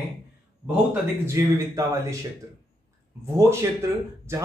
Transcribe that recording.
बहुत अधिक जैव विविधता वाले क्षेत्र, वो क्षेत्र जहां।